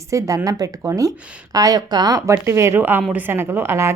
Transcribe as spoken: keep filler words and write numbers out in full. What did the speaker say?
దండం పెట్టుకొని ఆ యొక్క వట్టివేరు, ఆ ముడి శనగలు అలాగే.